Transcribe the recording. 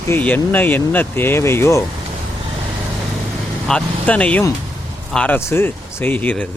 என்ன என்ன தேவையோ அத்தனையும் அரசு செய்கிறது.